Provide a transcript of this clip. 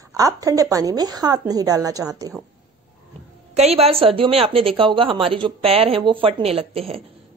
आप ठंडे पानी में हाथ नहीं डालना चाहते हो। कई बार सर्दियों में आपने देखा होगा हमारे जो पैर हैं वो फटने लगते हैं।